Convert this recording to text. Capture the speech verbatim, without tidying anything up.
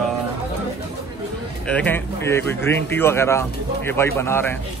ये देखें, ये कोई ग्रीन टी वगैरह ये भाई बना रहे हैं।